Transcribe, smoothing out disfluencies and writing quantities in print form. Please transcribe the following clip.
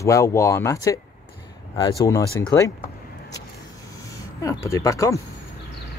Well, while I'm at it, it's all nice and clean. I'll put it back on.